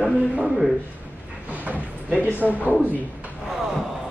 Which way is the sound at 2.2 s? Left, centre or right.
Left.